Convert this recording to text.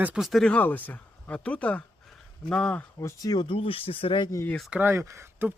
Не спостерігалося. А тут на ось цій от вуличці середній з краю. Тобто